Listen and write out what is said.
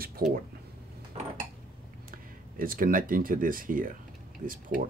Port. It's connecting to this here, this port.